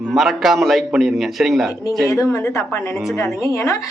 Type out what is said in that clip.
மறக்காமல் லைக் பண்ணிடுங்க, சரிங்களா? நீங்கள் எதுவும் வந்து தப்பாக நினச்சிக்காதீங்க. ஏன்னா